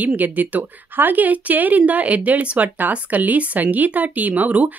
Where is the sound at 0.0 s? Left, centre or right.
Right.